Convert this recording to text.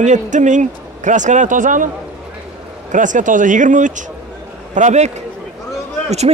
17 ming. Kraskalar tozami? Kraska toza. 23. Пробег. 3000.